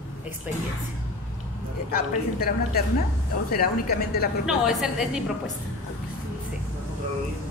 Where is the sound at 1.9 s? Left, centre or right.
Left.